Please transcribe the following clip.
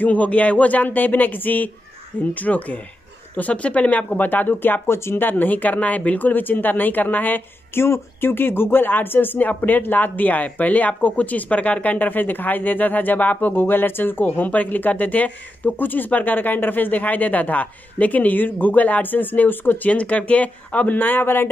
क्यों हो गया है वो जानते हैं बिना किसी इंट्रो के। तो सबसे पहले मैं आपको बता दूं कि आपको चिंता नहीं करना है, बिल्कुल भी चिंता नहीं करना है। क्यों? क्योंकि गूगल एडसेंस ने अपडेट ला दिया है। पहले आपको कुछ इस प्रकार का इंटरफेस दिखाई देता था, जब आप गूगल एडसेंस को होम पर क्लिक करते थे तो कुछ इस प्रकार का इंटरफेस दिखाई देता था, लेकिन गूगल एडसेंस ने उसको चेंज करके अब नया वाला।